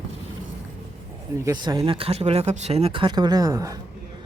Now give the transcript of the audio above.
นี่ก็ใส่หน้าคัดเข้าไปแล้วครับ ใส่หน้าคัดเข้าไปแล้ว